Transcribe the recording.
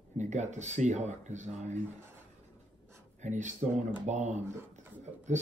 And you got the Seahawk design, and he's throwing a bomb. This